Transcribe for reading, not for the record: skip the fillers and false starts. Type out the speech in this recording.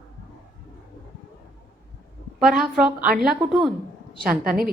पर हा फ्रॉक आणला कुठून? शांताने.